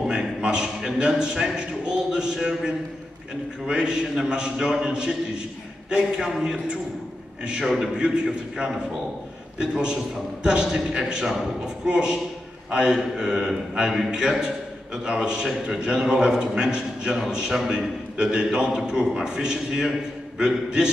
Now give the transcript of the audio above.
Make mask. And then thanks to all the Serbian and Croatian and Macedonian cities, they come here too and show the beauty of the carnival. It was a fantastic example. Of course, I regret that our Secretary General have to mention the General Assembly that they don't approve my visit here, but this